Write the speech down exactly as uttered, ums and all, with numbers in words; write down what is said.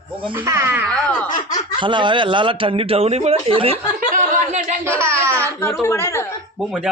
બહુ ગમી. હા, હવે લાલા ઠંડી ઠરવું નહીં પડે એ નહીં. એ તો બહુ મજા.